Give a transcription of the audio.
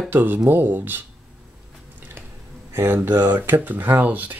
Those molds and kept them housed